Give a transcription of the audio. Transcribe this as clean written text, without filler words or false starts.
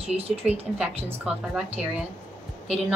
Used to treat infections caused by bacteria. They do